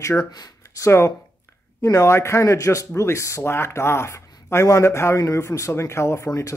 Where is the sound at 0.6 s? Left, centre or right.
Left.